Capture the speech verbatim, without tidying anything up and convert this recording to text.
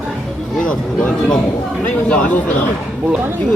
여기다 두고 너네 둘만 먹어. 아니, 너 안 먹을 거잖아. 몰라. 이거.